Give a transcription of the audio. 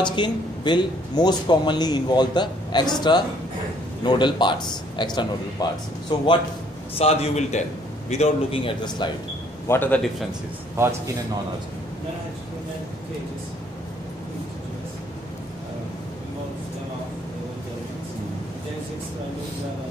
Hodgkin will most commonly involve the extra nodal parts. So what Saad you will tell without looking at the slide? What are the differences? Hodgkin and non-Hodgkin. Non-Hodgkin cases involves the mouth, the elements. There is extranodular.